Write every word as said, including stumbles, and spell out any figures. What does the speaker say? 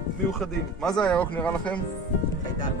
מיוחדים. מה זה הירוק נראה לכם? חיידק.